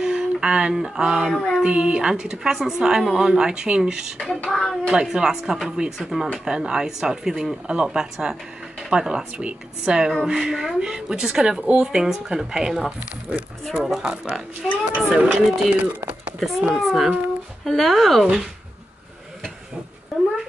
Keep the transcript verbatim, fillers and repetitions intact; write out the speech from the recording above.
And um, the antidepressants that I'm on, I changed like the last couple of weeks of the month, and I started feeling a lot better by the last week. So we're just kind of, all things were kind of paying off through all the hard work. So we're gonna do this month's now. Hello.